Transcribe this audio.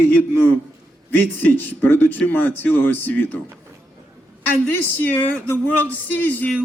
Гідну відсіч перед очима цілого світу. And this year, the world sees you.